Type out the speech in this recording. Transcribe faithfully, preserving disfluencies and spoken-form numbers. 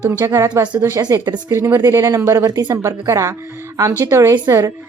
तुमच्या घरात वास्तुदोष असेल तर स्क्रीनवर दिलेल्या नंबरवरती संपर्क करा. आमचे तोळे सर.